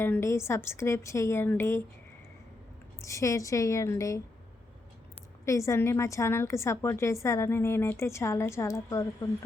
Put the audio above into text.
Subscribe చేయండి, share చేయండి please అండి. మా ఛానల్కి సపోర్ట్ చేస్తారని నేనైతే చాలా చాలా కోరుకుంటున్నాను.